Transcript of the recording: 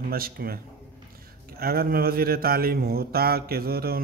मश्क में कि अगर मैं वज़ीर तालीम होता कि ज़ोर।